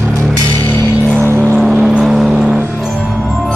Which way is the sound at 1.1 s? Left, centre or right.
Right.